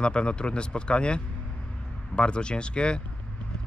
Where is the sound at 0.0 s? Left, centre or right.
Left.